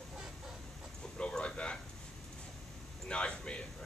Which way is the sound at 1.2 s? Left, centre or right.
Centre.